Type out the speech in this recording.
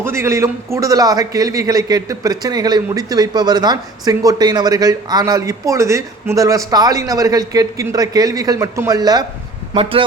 தொகுதிகளிலும் கூடுதலாக கேள்விகளை கேட்டு பிரச்சனைகளை முடித்து வைப்பவர்தான் செங்கோட்டையன் அவர்கள். ஆனால் இப்பொழுது முதல்வர் ஸ்டாலின் அவர்கள் கேட்கின்ற கேள்விகள் மட்டுமல்ல, மற்ற